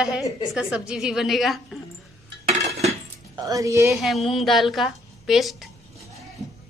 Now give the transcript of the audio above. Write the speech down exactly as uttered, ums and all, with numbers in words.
है, इसका सब्जी भी बनेगा। और ये है मूंग दाल का पेस्ट।